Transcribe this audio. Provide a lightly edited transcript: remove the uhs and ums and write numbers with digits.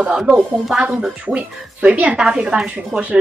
的镂空挖洞的处理，随便搭配个半裙或是。